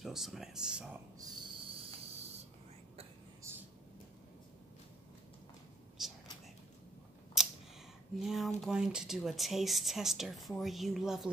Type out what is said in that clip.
Spill some of that sauce. Oh my goodness. Sorry about that. Now I'm going to do a taste tester for you lovely.